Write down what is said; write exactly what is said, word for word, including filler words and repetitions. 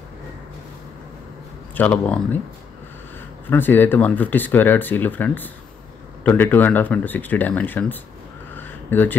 చాలా బాగుంది ఫ్రెండ్స్. ఇదైతే one fifty square yards ఇల్లు friends. Twenty two and half into sixty dimensions. ఇది వచ్చి.